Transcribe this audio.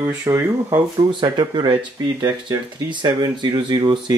To show you how to set up your HP DeskJet 3700